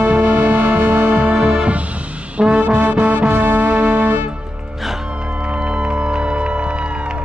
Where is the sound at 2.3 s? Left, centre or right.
Right.